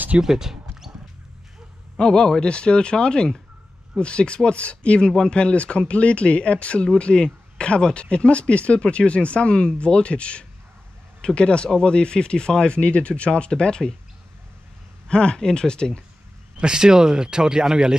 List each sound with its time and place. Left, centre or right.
0.2 s a sound: centre
2.0 s speech: left
5.0 s speech: centre
5.3 s speech: left
15.0 s speech: left
16.6 s speech: centre